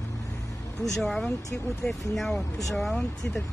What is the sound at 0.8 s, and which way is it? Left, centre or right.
Speech, centre.